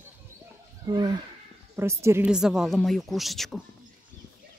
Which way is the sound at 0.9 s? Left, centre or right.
Centre.